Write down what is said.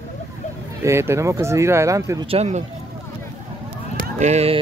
Tenemos que seguir adelante luchando.